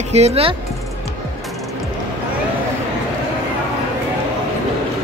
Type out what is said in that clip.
खेल रहा है।